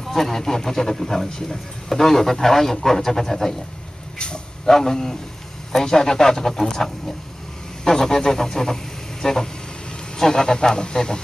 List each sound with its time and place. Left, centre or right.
0.0 s speech: centre
4.2 s vehicle: left
4.7 s speech: centre